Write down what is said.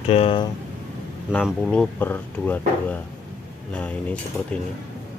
Ada 60/22. Nah, ini seperti ini.